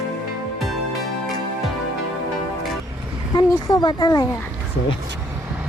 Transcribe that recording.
อันนี้คือวัดอะไรอ่ะ สวย